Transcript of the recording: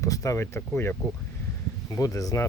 Поставить таку, яку буде знати.